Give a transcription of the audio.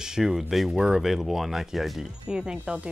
Shoe, they were available on NikeID. Do you think they'll do